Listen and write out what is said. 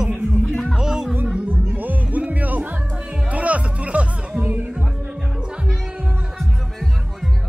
어우, 문명. 돌아왔어, 돌아왔어.